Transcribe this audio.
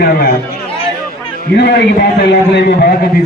இதுவரைக்கும் பார்த்த எல்லாத்துலயுமே பதக்கத்தை.